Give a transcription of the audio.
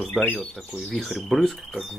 Создает такой вихрь брызг, как в